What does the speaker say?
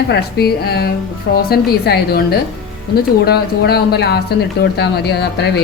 Frozen piece ആയതുകൊണ്ട് ഒന്ന് ചൂടാകുമ്പോൾ ലാസ്റ്റ് ഒന്ന് ഇട്ട് കൊടുത്താൽ മതി. അത് അത്രേ.